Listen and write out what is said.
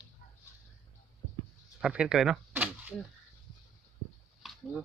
ผัดเผ็ดกันเลยเนาะ